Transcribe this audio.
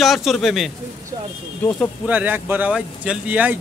400 रुपये में। 400। दोस्तों पूरा रैक भरा हुआ है, जल्दी आए।